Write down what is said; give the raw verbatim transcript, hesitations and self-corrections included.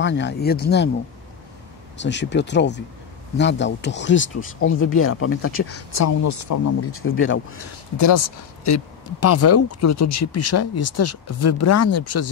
Jednemu, w sensie Piotrowi, nadał, to Chrystus. On wybiera. Pamiętacie? Całą noc trwał na modlitwie, wybierał. I teraz Paweł, który to dzisiaj pisze, jest też wybrany przez